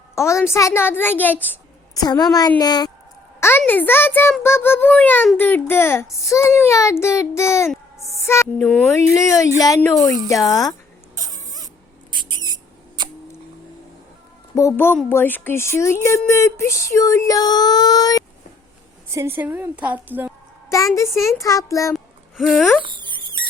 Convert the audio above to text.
Oğlum sen de odana geç. Tamam anne. Anne zaten babamı uyandırdı. Sen uyandırdın. Sen... Ne oluyor lan orada? Babam başkasıyla mı öpüşüyorlar? Seni seviyorum tatlım. Ben de seni tatlım. Hı?